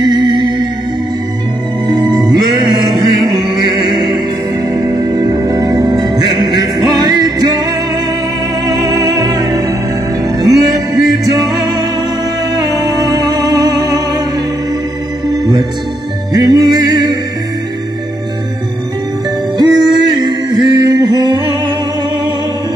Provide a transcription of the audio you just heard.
Let him live. And if I die, let me die. Let him live. Bring him home.